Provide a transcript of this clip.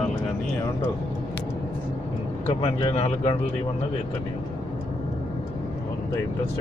కానీ ఏమంటావు, ఇంకా మళ్ళీ 4 గంటలు తీయమన్నది తీస్తా నేను, అంత ఇంట్రెస్ట్.